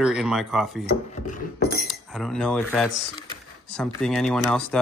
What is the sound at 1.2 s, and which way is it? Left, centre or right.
Mechanisms, left.